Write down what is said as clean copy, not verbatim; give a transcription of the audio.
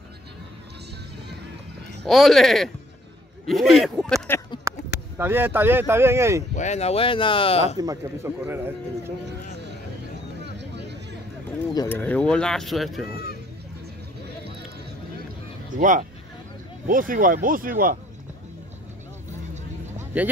¡Ole! Está bien, está bien, está bien, ey. Buena, buena. Lástima que me hizo correr a este bicho. Uy, qué golazo este. Igual. Bus igual, bus igual.